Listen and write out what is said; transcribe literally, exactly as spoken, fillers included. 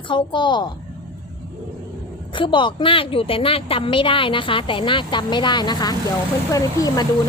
เขาก็ คือบอกนาคอยู่แต่นาคจำไม่ได้นะคะ แต่นาคจำไม่ได้นะคะ เดี๋ยวเพื่อนๆพี่ๆมาดู